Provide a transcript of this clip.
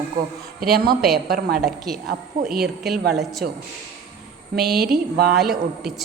നോക്കൂ. രമ പേപ്പർ മടക്കി. അപ്പു ഈർക്കിൽ വളച്ചു. മേരി വാല് ഒട്ടിച്ചു.